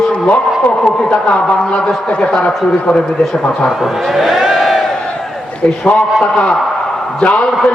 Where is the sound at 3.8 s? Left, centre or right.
Centre.